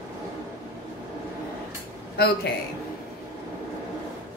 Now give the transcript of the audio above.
Okay.